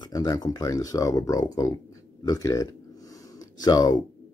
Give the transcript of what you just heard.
And then complain the servo broke. Well, look at it. So.